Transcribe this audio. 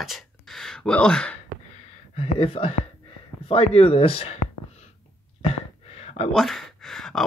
Well, if I do this, I want.